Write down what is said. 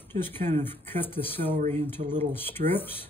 Just kind of cut the celery into little strips.